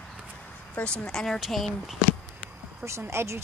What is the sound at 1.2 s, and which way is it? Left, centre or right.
Speech, centre.